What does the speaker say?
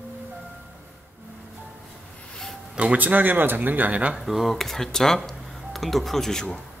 너무 진하게만 잡는 게 아니라 이렇게 살짝 톤도 풀어주시고.